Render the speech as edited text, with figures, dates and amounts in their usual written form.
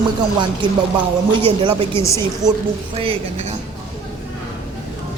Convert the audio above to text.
มื้อกลางวันกินเบาๆ มื้อเย็นเดี๋ยวเราไปกินซีฟู้ดบุฟเฟ่กันนะคะ